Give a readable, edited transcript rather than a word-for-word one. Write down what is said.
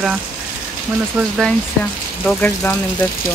Мы наслаждаемся долгожданным дождем.